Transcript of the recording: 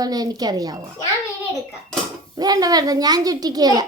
എനിക്കറിയാവോ? ഞാൻ വീഡിയോ എടുക്കാം. വേണ്ട വേണ്ട, ഞാൻ ചുറ്റിക്കുകയില്ല.